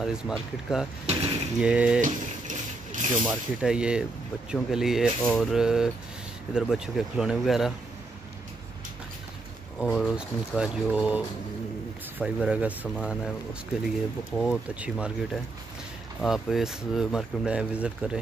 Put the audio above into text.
इस मार्केट का। ये जो मार्केट है ये बच्चों के लिए और इधर बच्चों के खिलौने वगैरह और उसका जो सफाई वगैरह का सामान है उसके लिए बहुत अच्छी मार्केट है। आप इस मार्केट में विज़िट करें।